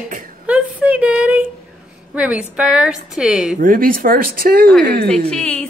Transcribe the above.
Let's see, Daddy. Ruby's first tooth. Ruby's first tooth. All right, Ruby, say cheese.